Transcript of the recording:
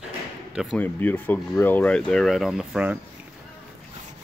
Definitely a beautiful grill right there, right on the front.